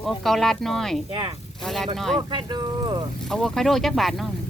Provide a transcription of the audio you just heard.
โอ้เกาลัดน้อย จ้า เกาลัดน้อย อะโวคาโด อะโวคาโดจักบาทเนาะ